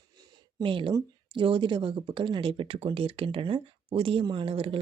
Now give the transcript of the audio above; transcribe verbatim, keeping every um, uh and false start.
மேலும் ஜோதிட வகுப்புகள் நடைபெற்று கொண்டிருக்கின்றன. புதிய மாணவர்கள்.